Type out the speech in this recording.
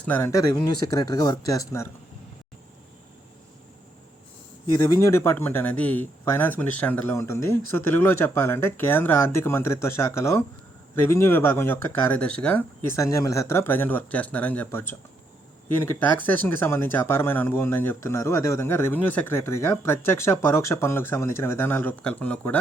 చేస్తున్నారంటే రెవెన్యూ సెక్రటరీగా వర్క్ చేస్తున్నారు. ఈ రెవెన్యూ డిపార్ట్మెంట్ అనేది ఫైనాన్స్ మినిస్టర్ అండర్లో ఉంటుంది. సో తెలుగులో చెప్పాలంటే కేంద్ర ఆర్థిక మంత్రిత్వ శాఖలో రెవెన్యూ విభాగం యొక్క కార్యదర్శిగా ఈ సంజయ్ మల్హోత్రా ప్రజెంట్ వర్క్ చేస్తున్నారని చెప్పొచ్చు. ఈయనకి టాక్సేషన్కి సంబంధించి అపారమైన అనుభవం ఉందని చెప్తున్నారు. అదేవిధంగా రెవెన్యూ సెక్రటరీగా ప్రత్యక్ష పరోక్ష పన్నులకు సంబంధించిన విధానాల రూపకల్పనలో కూడా.